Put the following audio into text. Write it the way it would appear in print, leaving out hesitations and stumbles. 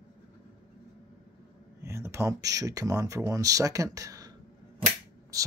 And the pump should come on for 1 second.